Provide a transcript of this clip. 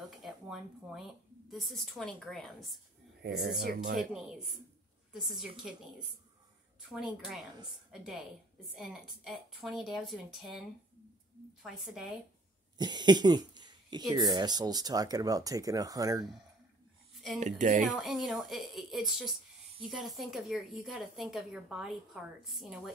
At one point, this is 20 grams. Here, this is your kidneys. This is your kidneys. 20 grams a day. And at 20 a day, I was doing 10 twice a day. You hear assholes talking about taking 100 a day. You know, it's just, you got to think of your body parts. You know what.